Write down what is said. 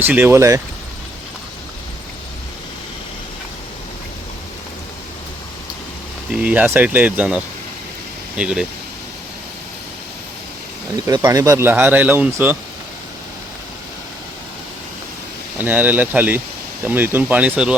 अशी लेवल आहे. ती ह्या साईडला येत जाणार इकडे. आणि इकडे पाणी भरलं, हा राहिला उंच आणि हा राहिला खाली, त्यामुळे इथून पाणी सर्व.